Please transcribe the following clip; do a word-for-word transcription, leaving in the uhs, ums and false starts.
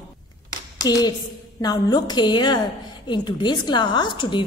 Kids, now look here. In today's class, today.